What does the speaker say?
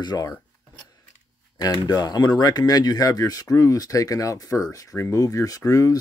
Are. And I'm going to recommend you have your screws taken out first. Remove your screws.